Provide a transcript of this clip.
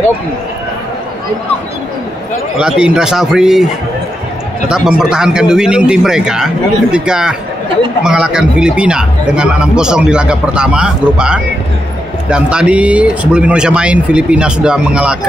Pelatih Indra Sjafri tetap mempertahankan the winning team mereka ketika mengalahkan Filipina dengan 6-0 di laga pertama grup A. Dan tadi sebelum Indonesia main, Filipina sudah mengalahkan.